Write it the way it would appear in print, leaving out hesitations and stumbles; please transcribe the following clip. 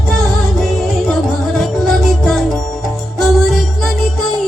টানে। আমার একলা নিতাই, আমার একলা নিতাই।